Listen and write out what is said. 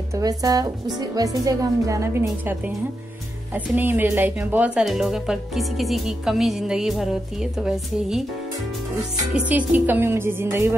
तो वैसे जगह हम जाना भी नहीं चाहते हैं। ऐसे नहीं है, मेरे लाइफ में बहुत सारे लोग हैं, पर किसी किसी की कमी ज़िंदगी भर होती है, तो वैसे ही इस चीज़ की कमी मुझे ज़िंदगी भर।